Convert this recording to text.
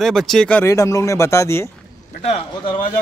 बच्चे का रेट हम लोग ने बता दिए। बेटा, वो दरवाजा।